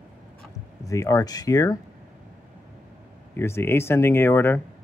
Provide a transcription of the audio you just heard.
The arch here. Here's the ascending aorta.